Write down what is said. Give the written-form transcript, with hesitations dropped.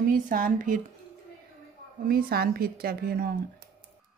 มีสารพิษ บ่มีสารพิษจ้ะพี่น้อง